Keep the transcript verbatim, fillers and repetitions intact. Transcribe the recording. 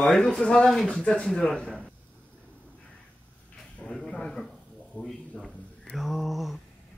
와일독스 사장님 진짜 친절하시다. 거의 진짜. Love.